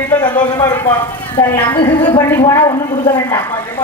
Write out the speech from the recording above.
சந்தோஷமா இருப்பான். இந்த லங்கு பண்ணி போனா ஒண்ணும் கொடுக்க வேண்டாம்.